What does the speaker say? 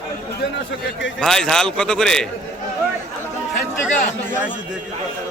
ভাই, ঝাল কত করে? 60 টাকা।